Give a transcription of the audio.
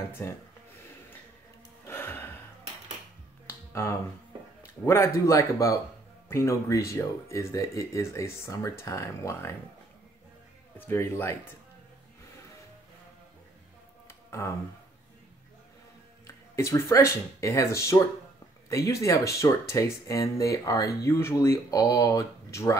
Content. What I do like about Pinot Grigio is that it is a summertime wine. It's very light. It's refreshing. It has a short, they usually have a short taste, and they are usually all dry.